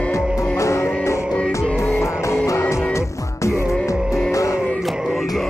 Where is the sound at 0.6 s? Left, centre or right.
Left.